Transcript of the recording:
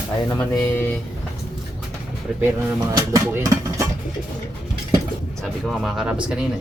Tayo naman eh prepare na ng mga lutuin. Sabi ko nga mga Harabas kanina.